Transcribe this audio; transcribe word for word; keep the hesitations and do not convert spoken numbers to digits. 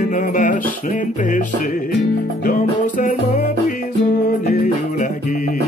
Nan ba chaîne péché, dans mon seulement prisonnier yo lage.